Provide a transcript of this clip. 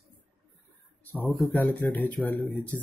So how to calculate H value? H is